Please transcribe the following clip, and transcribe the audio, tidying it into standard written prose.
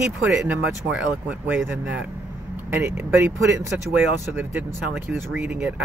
He put it in a much more eloquent way than that. But he put it in such a way also that it didn't sound like he was reading it.